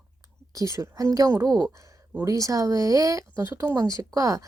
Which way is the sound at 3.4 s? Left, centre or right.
Right.